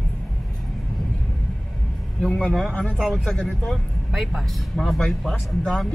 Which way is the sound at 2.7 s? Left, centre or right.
Centre.